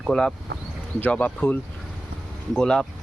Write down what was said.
গোলাপ, জবা ফুল, গোলাপ।